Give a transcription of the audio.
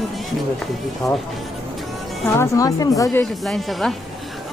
ད་ང་སེམས་དགའ་བྱོས་ཞིག་ལ་ཡིན་ཟེར་ར།